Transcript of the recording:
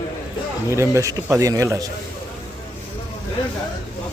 Medium best 15,000 రాశారు.